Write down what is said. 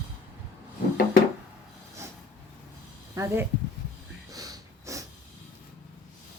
അതെ.